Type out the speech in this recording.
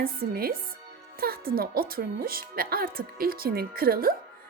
Prensimiz tahtına oturmuş ve artık ülkenin kralı.